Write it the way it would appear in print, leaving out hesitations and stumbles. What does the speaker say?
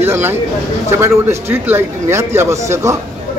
ନାହିଁ। ସେପାଟେ ଗୋଟେ street light ନିହାତି ଆବଶ୍ୟକ।